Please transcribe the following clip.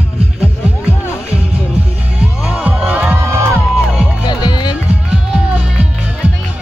Galing.